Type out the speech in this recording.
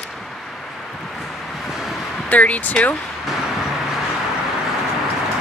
32.